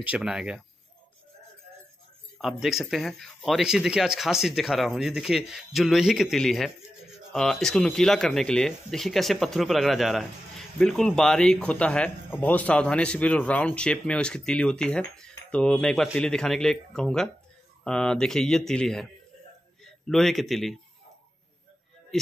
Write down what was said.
से बनाया गया, आप देख सकते हैं। और एक चीज़ देखिए, आज खास चीज़ दिखा रहा हूँ। ये देखिए जो लोहे की तीली है, इसको नुकीला करने के लिए देखिए कैसे पत्थरों पर रगड़ा जा रहा है। बिल्कुल बारीक होता है और बहुत सावधानी से बिल्कुल राउंड शेप में इसकी तीली होती है। तो मैं एक बार तीली दिखाने के लिए कहूँगा। देखिए ये तीली है, लोहे की तीली।